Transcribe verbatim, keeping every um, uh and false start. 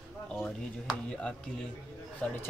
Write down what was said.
और ये जो है ये आपके लिए साढ़े।